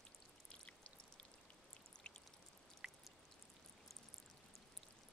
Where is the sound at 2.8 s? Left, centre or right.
Centre.